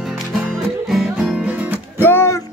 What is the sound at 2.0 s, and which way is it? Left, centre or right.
Music, left.